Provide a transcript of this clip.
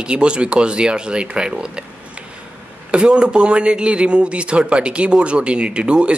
Keyboards because they are right over there. If you want to permanently remove these third-party keyboards, what you need to do is